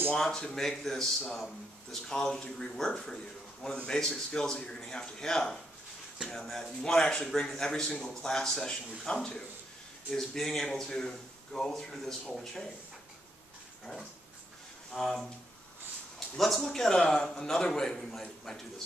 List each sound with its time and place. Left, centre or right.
0.1 s a man's voice: centre
6.2 s speech: centre
6.6 s a man's voice: centre
14.9 s speech: centre
16.3 s a man's voice: centre